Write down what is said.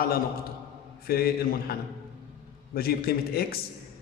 نقطة في المنحنى، بجيب قيمة x.